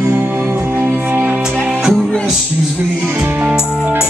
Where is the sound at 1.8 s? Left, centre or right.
Centre.